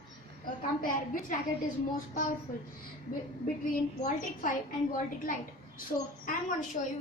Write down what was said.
Compare which racket is most powerful between Voltric 5 and Voltric Lite. So I'm going to show you.